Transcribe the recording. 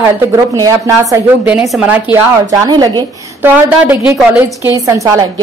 Health group ने अपना सहयोग देने से मना किया और जाने लगे तो हरदा डिग्री कॉलेज के संचालक।